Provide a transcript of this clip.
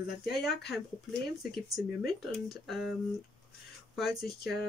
Gesagt, ja, ja, kein Problem, sie gibt sie mir mit und falls ich